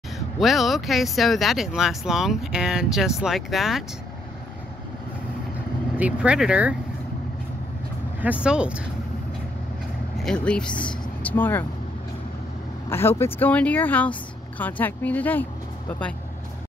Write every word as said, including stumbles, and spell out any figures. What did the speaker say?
Well, okay, so that didn't last long. And just like that, the Predator has sold. It leaves tomorrow. I hope it's going to your house. Contact me today. Bye-bye.